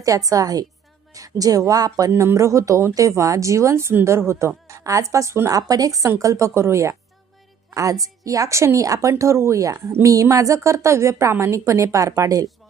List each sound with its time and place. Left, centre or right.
0.3 s a woman's voice: right